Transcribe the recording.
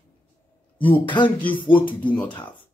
You can't give what you do not have.